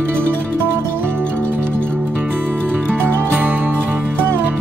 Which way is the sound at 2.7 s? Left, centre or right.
Right.